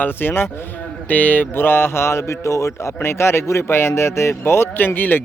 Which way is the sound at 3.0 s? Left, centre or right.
Left.